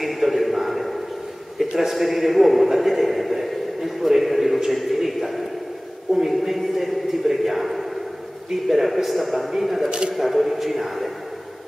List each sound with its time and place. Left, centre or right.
0.0 s a sound: centre
4.6 s a man's voice: centre
9.8 s speech: right
10.1 s a man's voice: centre